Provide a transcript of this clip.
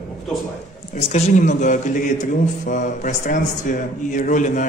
Кто знает. Расскажи немного о галерее «Триумф», о пространстве и роли на